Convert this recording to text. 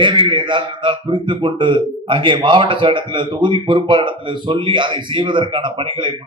தேவைகள் ஏதாவது இருந்தால் குறித்துக் கொண்டு அங்கே மாவட்ட செயலகத்தில் தொகுதி பொறுப்பாளரிடத்தில் சொல்லி அதை செய்வதற்கான பணிகளை.